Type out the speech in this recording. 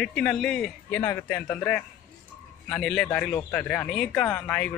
ನಿಟ್ಟಿನಲ್ಲಿ ಏನಾಗುತ್ತೆ ಅಂತಂದರೆ, ನಾನು ಎಲ್ಲೇ ದಾರಿಲಿ ಹೋಗ್ತಾ ಇದ್ದರೆ ಅನೇಕ ನಾಯಿಗಳು.